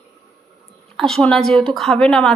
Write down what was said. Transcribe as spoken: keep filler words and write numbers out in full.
আর সোনা যেহেতু খাবে না।